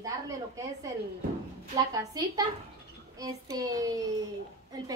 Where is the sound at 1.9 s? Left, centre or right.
Centre.